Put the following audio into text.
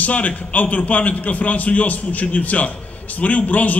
Цісарик, автор пам'ятника Францу Йосифу в Чернівцях, створив бронзовий.